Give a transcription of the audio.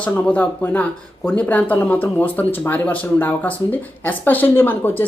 నమోదవకపోయినా కొన్ని ప్రాంతాల్లో మాత్రం మోస్తరు నుంచి భారీ వర్షాలు ఉండే అవకాశం ఉంది. ఎస్పెషల్లీ మనకు వచ్చేసి.